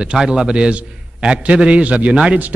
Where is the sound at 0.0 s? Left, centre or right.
Centre.